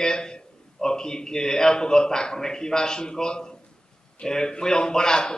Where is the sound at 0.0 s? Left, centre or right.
Centre.